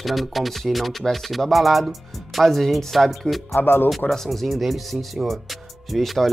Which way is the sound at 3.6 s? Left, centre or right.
Left.